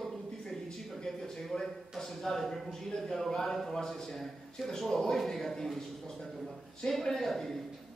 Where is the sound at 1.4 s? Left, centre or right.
Centre.